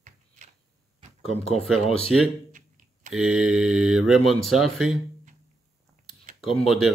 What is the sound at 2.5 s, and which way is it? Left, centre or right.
Computer keyboard, right.